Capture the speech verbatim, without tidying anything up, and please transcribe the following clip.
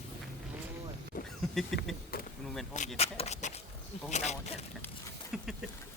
โอ้ย มันแม่นห้องเย็นแท้ ห้องเน่าแท้.